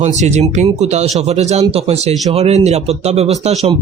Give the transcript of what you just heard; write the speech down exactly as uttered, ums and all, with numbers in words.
Xi Jinping কোথাও সফরে যান, তখন সেই শহরের নিরাপত্তা ব্যবস্থা।